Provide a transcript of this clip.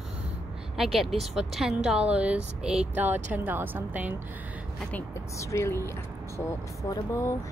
I get this for $10, $8, $10 something. I think it's really affordable.